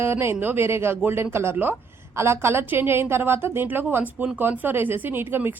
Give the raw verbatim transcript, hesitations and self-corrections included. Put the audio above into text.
Turn అయిందో వేరేగా golden కలర్లో, అలా కలర్ చేంజ్ అయిన తర్వాత దీంట్లోకి one spoon cornflour వేసేసి నీట్గా మిక్స్.